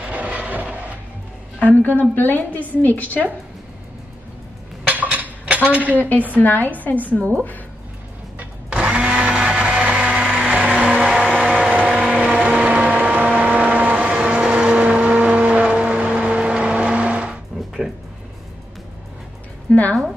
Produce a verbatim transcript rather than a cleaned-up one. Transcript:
I'm gonna blend this mixture until it's nice and smooth. Okay. Now